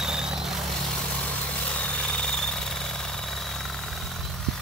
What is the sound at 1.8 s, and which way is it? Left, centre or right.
Jackhammer, centre.